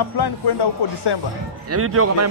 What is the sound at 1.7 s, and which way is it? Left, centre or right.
Speech, right.